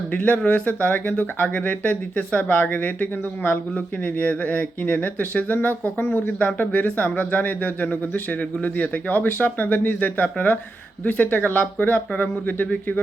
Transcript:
Dealer রয়েছে তারা কিন্তু আগের রেটটাই দিতে চায় বা আগের রেটে কিন্তু মালগুলো কিনে নেয়। তো সেজন্য কখন মুরগির দামটা বেড়েছে আমরা জানিয়ে দেওয়ার জন্য কিন্তু সে রেটগুলো দিয়ে থাকি। অবশ্যই আপনাদের নিজ দায়িত্বে আপনারা 2-4 টাকা লাভ করে আপনারা মুরগিটা বিক্রি।